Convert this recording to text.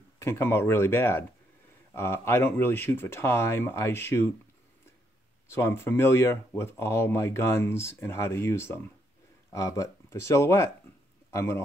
Can come out really bad. I don't really shoot for time. I shoot so I'm familiar with all my guns and how to use them. But for silhouette, I'm going to